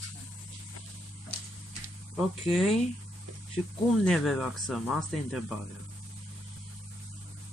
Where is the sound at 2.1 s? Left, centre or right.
Centre.